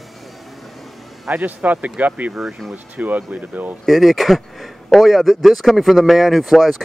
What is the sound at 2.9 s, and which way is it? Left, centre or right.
Speech, right.